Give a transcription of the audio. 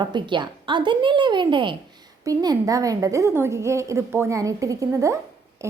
ഉറപ്പിക്കുക, അതന്നെയല്ലേ വേണ്ടേ? പിന്നെ എന്താ വേണ്ടത്? ഇത് നോക്കിക്കേ, ഇതിപ്പോൾ ഞാൻ ഇട്ടിരിക്കുന്നത്.